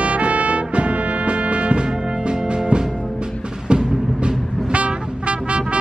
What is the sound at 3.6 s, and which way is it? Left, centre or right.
Music, right.